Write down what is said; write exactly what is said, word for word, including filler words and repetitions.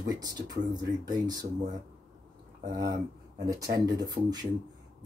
Wits to prove that he'd been somewhere um, and attended a function.